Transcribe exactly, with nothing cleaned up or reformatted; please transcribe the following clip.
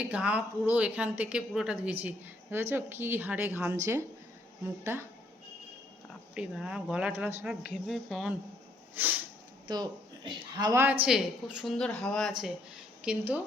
গা পুরো এখান থেকে পুরোটা ধুয়েছি, দেখেছো কি হারে ঘামছে মুখটা, বাপরে বাপ, গলা টলা সব ঘেমে ফোন। তো হাওয়া আছে, খুব সুন্দর হাওয়া আছে, কিন্তু।